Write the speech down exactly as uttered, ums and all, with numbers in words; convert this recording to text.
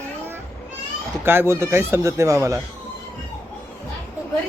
तू काय बोलतो काहीच समजत नाही बा मला. घरी.